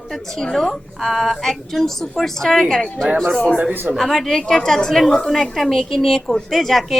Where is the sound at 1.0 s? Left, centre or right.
Centre.